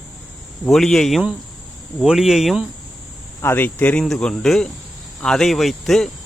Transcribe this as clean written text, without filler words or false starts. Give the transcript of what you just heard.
ஒளியையும் ஒளியையும் அதை தெரிந்து கொண்டு அதை வைத்து.